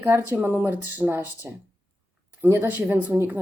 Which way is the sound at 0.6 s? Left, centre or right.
Right.